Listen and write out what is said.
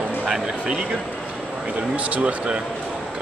Heinrich Villiger. Wieder ein ausgesuchter.